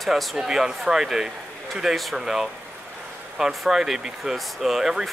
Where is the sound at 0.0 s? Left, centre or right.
Centre.